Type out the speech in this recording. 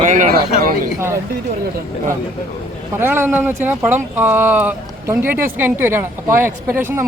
പറയാനുള്ളത് എന്താണെന്ന് വെച്ച് കഴിഞ്ഞാൽ പടം 28 ഇയേഴ്സ് കഴിഞ്ഞിട്ട് വരികയാണ്. അപ്പോൾ ആ എക്സ്പെക്ടേഷൻ.